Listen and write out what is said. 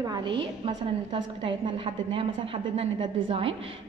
عليه مثلا ال task بتاعتنا اللي حددناها، مثلا حددنا ان ده ال design.